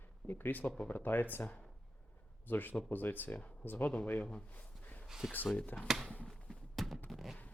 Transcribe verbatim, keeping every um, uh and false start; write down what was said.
І крісло повертається в зручну позицію. Згодом ви його фіксуєте.